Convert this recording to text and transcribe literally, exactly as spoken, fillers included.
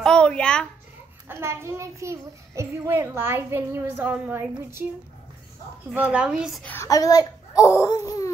Oh yeah. Imagine if he if you went live and he was on live with you. Well, that was I was like, oh.